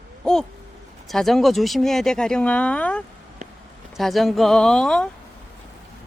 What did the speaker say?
오! 자전거 조심해야 돼, 가령아. 자전거.